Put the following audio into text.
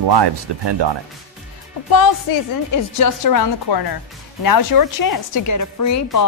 Lives depend on it. Ball season is just around the corner. Now's your chance to get a free ball.